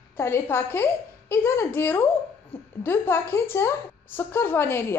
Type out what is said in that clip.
تاع les paquets، إذا نديرو 2 paquets تاع سكر فانيليا.